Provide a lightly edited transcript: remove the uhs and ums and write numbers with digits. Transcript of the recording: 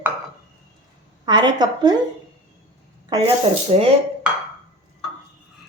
அரை கப்பு கடலைப்பருப்பு.